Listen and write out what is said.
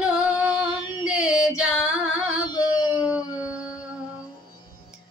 আনন্দে জাগো।